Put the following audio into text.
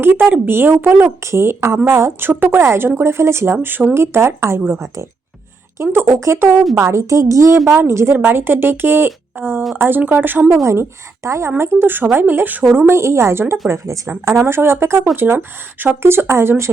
সঙ্গীতার বিয়ে উপলক্ষে আমরা ছোট্ট করে আয়োজন করে ফেলেছিলাম সঙ্গীতার আইবুড়ো ভাতের। কিন্তু ওকে তো বাড়িতে গিয়ে বা নিজেদের বাড়িতে ডেকে আয়োজন করাটা সম্ভব হয়নি, তাই আমরা কিন্তু সবাই মিলে শোরুমে এই আয়োজনটা করে ফেলেছিলাম। আর আমরা সবাই অপেক্ষা করছিলাম সব কিছু আয়োজন।